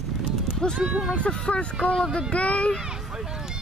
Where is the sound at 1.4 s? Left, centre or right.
Left.